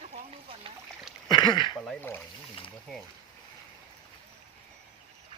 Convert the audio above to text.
ปลาไหลหน่อยมันดึงบ่แห้ง